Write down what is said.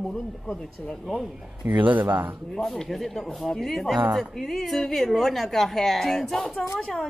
马路高头去了，老远了。 远了对伐？ 方便，搿个都勿方便，现在搿个周围老人家还。 紧张，早浪向